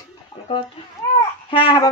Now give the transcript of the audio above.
হ্যাঁ হ্যাঁ।